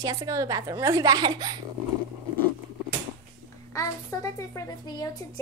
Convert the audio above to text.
She has to go to the bathroom really bad. So that's it for this video today.